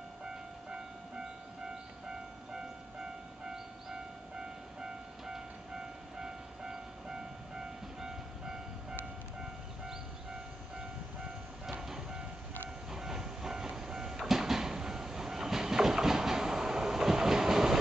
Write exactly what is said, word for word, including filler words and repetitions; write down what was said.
(no speech)